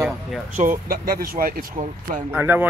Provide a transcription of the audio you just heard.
So that is why it's called triangle. And that one.